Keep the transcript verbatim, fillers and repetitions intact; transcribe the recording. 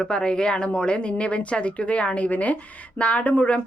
പറയുകയാണ്, മോളെ നിന്നെ ഇവൻ ചതിക്കുകയാണ്, ഇവന് നാട് മുഴുവൻ.